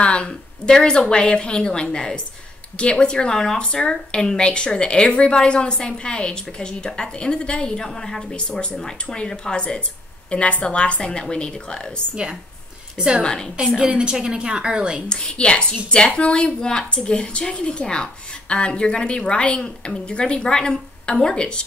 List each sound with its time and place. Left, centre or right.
0.0 s a woman's voice: left
12.2 s a woman's voice: centre
13.2 s a woman's voice: centre
13.7 s a woman's voice: centre
15.0 s a woman's voice: centre